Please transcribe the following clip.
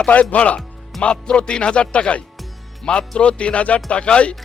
যাতায়াত ভাড়া মাত্র 3000 টাকায়, মাত্র 3000 টাকায়।